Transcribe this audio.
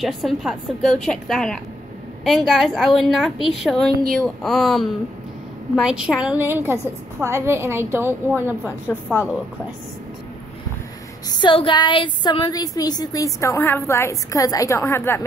Just Some Pots, so go check that out. And guys, I will not be showing you my channel name because it's private and I don't want a bunch of follow requests. So guys, some of these Musicallys don't have lights because I don't have that